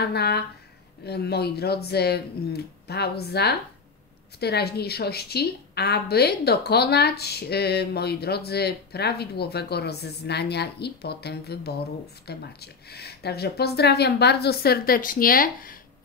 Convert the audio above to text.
Moi drodzy, pauza w teraźniejszości, aby dokonać, moi drodzy, prawidłowego rozeznania i potem wyboru w temacie. Także pozdrawiam bardzo serdecznie.